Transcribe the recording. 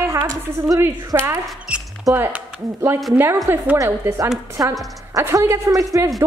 I have this. This is literally trash, but like never play Fortnite with this. I'm telling you guys from experience,